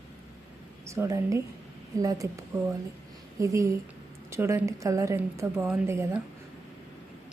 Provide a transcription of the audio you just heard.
చూడండి, ఇలా తిప్పుకోవాలి. ఇది చూడండి, కలర్ ఎంత బాగుంది కదా.